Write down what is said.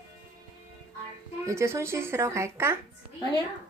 이제 손 씻으러 갈까? 아니.